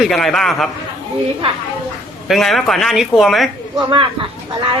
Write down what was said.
สึกยังไงบ้างครับ ดีค่ะ เป็นไงเมื่อก่อนหน้านี้กลัวไหม กลัวมากค่ะปลาร้า